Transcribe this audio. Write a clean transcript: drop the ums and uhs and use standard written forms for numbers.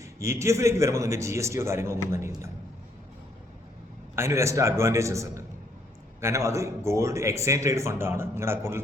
ETFലേക്ക് വരുമ്പോൾ നിങ്ങൾക്ക് GSTയോ കാര്യങ്ങളൊന്നും തന്നെ ഇല്ല. അതിനൊരു എക്സ്ട്രാ അഡ്വാൻറ്റേജസ് ഉണ്ട്. കാരണം അത് gold exchange trade ഫണ്ടാണ്. നിങ്ങളുടെ അക്കൗണ്ടിൽ.